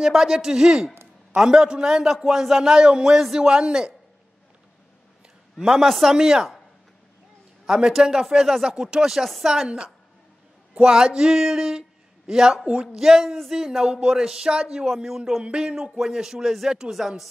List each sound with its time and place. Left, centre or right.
0.0 s speech: centre
5.6 s speech: centre
7.6 s speech: centre
10.7 s speech: centre